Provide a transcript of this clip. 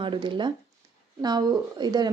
ಮಾಡುವುದಿಲ್ಲ. ನಾವು ಇದರ.